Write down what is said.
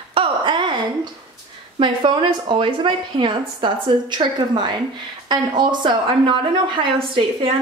Oh, and my phone is always in my pants. That's a trick of mine. And also, I'm not an Ohio State fan.